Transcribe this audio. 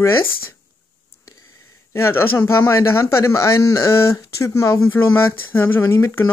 Rest. Den hat auch schon ein paar Mal in der Hand bei dem einen Typen auf dem Flohmarkt. Den habe ich aber nie mitgenommen.